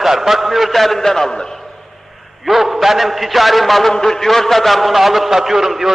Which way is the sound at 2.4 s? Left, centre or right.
Centre.